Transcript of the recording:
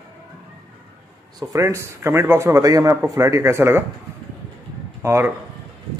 So friends, comment box में बताइए हमें आपको फ्लैट ये कैसा लगा। और।